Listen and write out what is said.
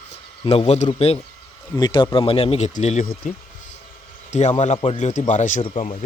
90 रुपये मीटरप्रमाणे आम्ही घेतलेली होती. ती आम्हाला पडली होती 1200 रुपयामध्ये.